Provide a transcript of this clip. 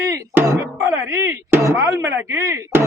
வெப்பலரி, பால்மிளகு.